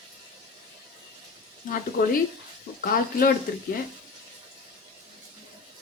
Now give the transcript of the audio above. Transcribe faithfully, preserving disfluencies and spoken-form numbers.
நாட்டுக்கோழி கால் கிலோ எடுத்திருக்கேன்.